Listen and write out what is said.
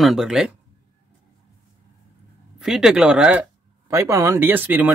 நண்பர்களே, ஃபீடெக்கில் வர 5.1 DSP remote.